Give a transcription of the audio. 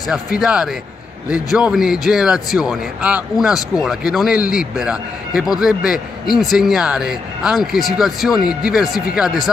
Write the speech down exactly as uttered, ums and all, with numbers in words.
Affidare le giovani generazioni a una scuola che non è libera, che potrebbe insegnare anche situazioni diversificate.